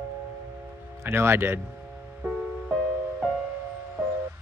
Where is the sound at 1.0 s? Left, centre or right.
Right.